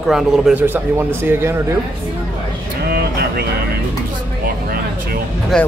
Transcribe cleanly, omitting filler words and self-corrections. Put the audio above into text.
Around a little bit. Is there something you wanted to see again or do? No, not really. I mean, we can just walk around and chill. Okay.